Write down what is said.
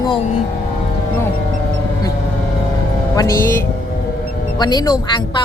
งง งง วันนี้หนุ่มอ่างเปา